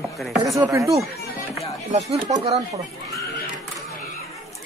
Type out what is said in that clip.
Connection हो रहा है। पिंटू लक्ष्मी फोन करान पड़ो।